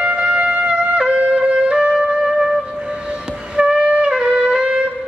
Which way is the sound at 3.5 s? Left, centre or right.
Right.